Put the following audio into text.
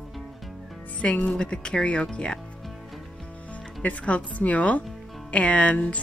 Sing with a karaoke app. It's called Smule, and